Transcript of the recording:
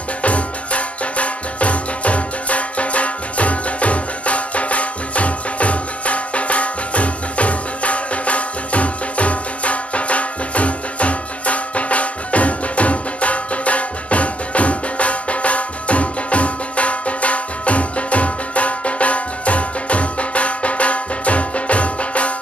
(no speech)